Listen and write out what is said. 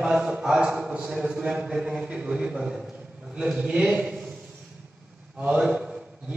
पास जो आज का क्वेश्चन है उसमें हम देखेंगे कि दो ही पद है, मतलब ये और।